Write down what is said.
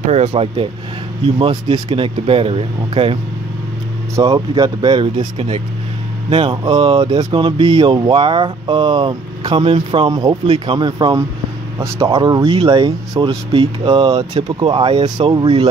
Repairs like that, you must disconnect the battery, okay? So I hope you got the battery disconnected. Now, there's going to be a wire coming from, hopefully coming from a starter relay, so to speak, typical ISO relay.